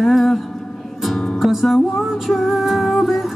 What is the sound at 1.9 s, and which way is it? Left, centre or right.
Music, centre.